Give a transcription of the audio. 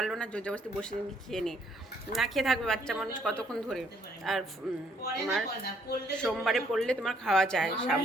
পারলো না, জোরজবস্তি বসে খেয়ে নি, না খেয়ে থাকবে বাচ্চা মানুষ কতক্ষণ ধরে। আর তোমার সোমবারে পড়লে তোমার খাওয়া যায়।